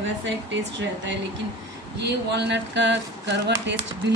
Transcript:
वैसा एक टेस्ट रहता है, लेकिन ये वॉलनट का कड़वा टेस्ट।